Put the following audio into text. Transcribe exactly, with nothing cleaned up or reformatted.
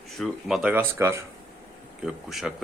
Şu Madagaskar gökkuşakları.